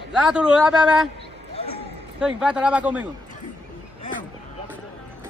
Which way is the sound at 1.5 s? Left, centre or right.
Centre.